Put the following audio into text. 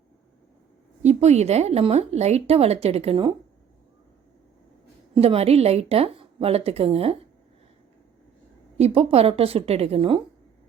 இப்போ இதை நம்ம லைட்டாக வளர்த்து எடுக்கணும். இந்த மாதிரி லைட்டாக வளர்த்துக்கோங்க. இப்போ பரோட்டா சுட்டு எடுக்கணும்.